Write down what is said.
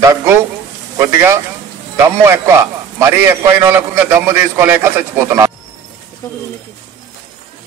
దగ్గు, కొద్దిగా దమ్ము ఎక్కువ, మరీ ఎక్కువైన వాళ్ళకు ఇంకా దమ్ము తీసుకోలేక చచ్చిపోతున్నారు.